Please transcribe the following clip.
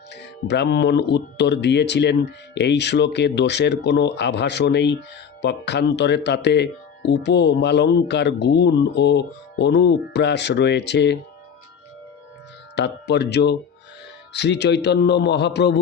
ব্রাহ্মণ উত্তর দিয়েছিলেন, এই শ্লোকে দোষের কোনো আভাসও নেই, পক্ষান্তরে তাতে উপমালঙ্কার গুণ ও অনুপ্রাস রয়েছে। তাৎপর্য: শ্রী চৈতন্য মহাপ্রভু।